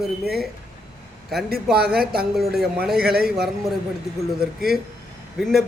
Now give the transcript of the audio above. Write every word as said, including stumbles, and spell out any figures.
அனைவருமே கண்டிப்பாக தங்களுடைய மனைகளை வரன்முறைப்படுத்திக் கொள்வதற்கு விண்ணப்ப.